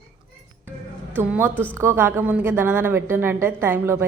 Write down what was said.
తుమ్మో తుసుకో కాకముందుకే దనదన పెట్టుండంటే టైంలో.